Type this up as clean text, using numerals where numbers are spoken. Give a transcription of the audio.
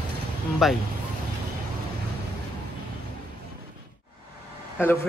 Bye. Hello.